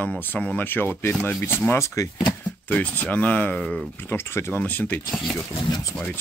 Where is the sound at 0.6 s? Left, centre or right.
Left.